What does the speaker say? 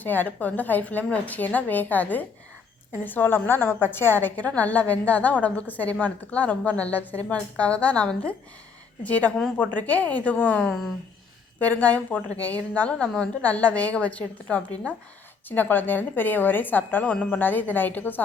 அடுப்பை வந்து ஹை ஃப்ளேமில் வச்சிங்கன்னா வேகாது. இந்த சோளம்லாம் நம்ம பச்சையாக அரைக்கிறோம். நல்லா வெந்தால் தான் உடம்புக்கு செரிமானத்துக்குலாம் ரொம்ப நல்லது. செரிமானத்துக்காக தான் நான் வந்து ஜீரகமும் போட்டிருக்கேன், இதுவும் பெருங்காயம் போட்டிருக்கேன். இருந்தாலும் நம்ம வந்து நல்லா வேக வச்சு எடுத்துட்டோம் அப்படின்னா சின்ன குழந்தையிலேருந்து பெரிய வரையும் சாப்பிட்டாலும் ஒன்றும் பண்ணாது. இது நைட்டுக்கும்.